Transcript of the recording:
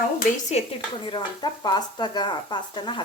ನಾವು ಬೇಯಿಸಿ ಎತ್ತಿಟ್ಕೊಂಡಿರೋವಂಥ ಪಾಸ್ತಾನ.